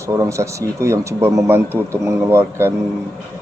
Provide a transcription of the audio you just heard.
Seorang saksi itu yang cuba membantu untuk mengeluarkan.